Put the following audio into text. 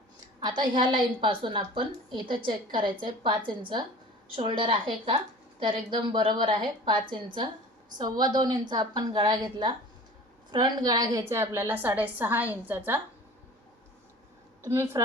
आता ह्या लाईनपासून आपण इथं चेक करायचं आहे 5 इंच शोल्डर आहे का, तर एकदम बरोबर आहे 5 इंच. 2.25 इंच आपण गळा घेतला. फ्रंट गळा घ्यायचा आहे आपल्याला 6.5 इंचाचा. तुम्ही फ्रंट.